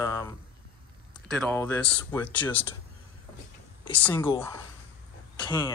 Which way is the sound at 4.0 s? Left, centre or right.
Centre.